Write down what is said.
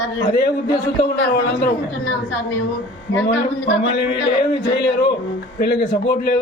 అదే ఉద్దేశంతో ఉన్నారు వాళ్ళందరూ. ఉంటున్నాం సార్ మేము. మమ్మల్ని వీళ్ళు ఏమీ చేయలేరు, వీళ్ళకి సపోర్ట్ లేదు.